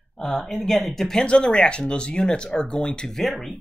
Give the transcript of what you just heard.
And again, it depends on the reaction. Those units are going to vary.